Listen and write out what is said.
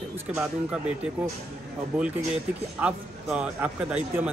उसके बाद उनका बेटे को बोल के गए थे कि आपका दायित्व।